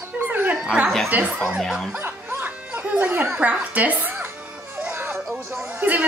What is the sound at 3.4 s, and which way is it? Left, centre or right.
Speech, right.